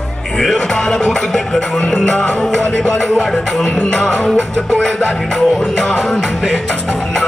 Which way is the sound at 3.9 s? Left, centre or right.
Centre.